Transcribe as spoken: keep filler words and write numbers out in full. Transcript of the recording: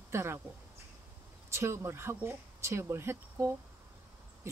있다라고 체험을 하고 체험을 했고.